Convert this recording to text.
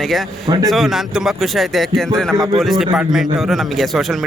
So ನಾನು ತುಂಬ ಖುಷಿ ಆಯಿತು, ಯಾಕೆಂದರೆ ನಮ್ಮ ಪೊಲೀಸ್ ಡಿಪಾರ್ಟ್ಮೆಂಟ್ ಅವರು ನಮಗೆ ಸೋಷಿಯಲ್.